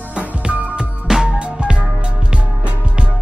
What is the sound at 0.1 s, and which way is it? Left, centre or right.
Music, right.